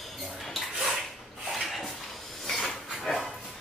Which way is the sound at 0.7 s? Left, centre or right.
Centre.